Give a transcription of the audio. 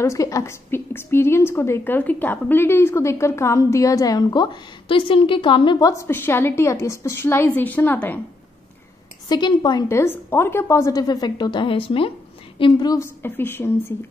उसके एक्सपीरियंस को देखकर, उसकी कैपेबिलिटीज को देखकर काम दिया जाए उनको, तो इससे उनके काम में बहुत स्पेशलिटी आती है, स्पेशलाइजेशन आता है। Second point is, और क्या पॉजिटिव इफेक्ट होता है इसमें, इम्प्रूव्स एफिशिएंसी।